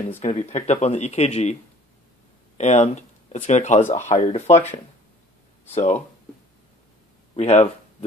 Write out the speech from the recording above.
Is going to be picked up on the EKG, and it's going to cause a higher deflection. So we have